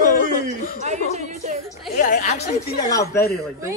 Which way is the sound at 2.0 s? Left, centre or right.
Left.